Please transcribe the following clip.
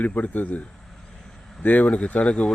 வெளிப்படுத்துது. தேவனுக்கு தனக்கு.